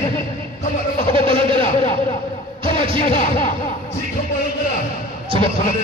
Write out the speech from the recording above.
Haba ɗan bahagon balangada, haba jika, jikan balangada.